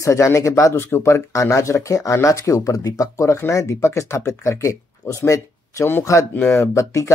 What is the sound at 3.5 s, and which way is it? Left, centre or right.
Speech, left.